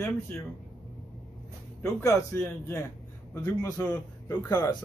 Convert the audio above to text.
မရှိဘူး။ ဒုက္ခဆင်းရဲခြင်း ဘယ်သူမဆို ဒုက္ခ။